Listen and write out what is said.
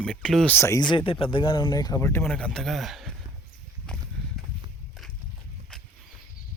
మెట్లు సైజ్ అయితే పెద్దగానే ఉన్నాయి కాబట్టి మనకు అంతగా.